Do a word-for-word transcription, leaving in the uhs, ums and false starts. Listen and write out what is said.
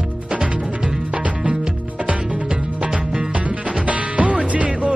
ऊंची।